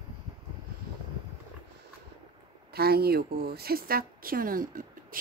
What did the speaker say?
다행히 요거 새싹